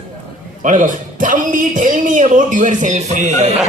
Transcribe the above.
வணக்கம். தம்பி, tell me about yourself.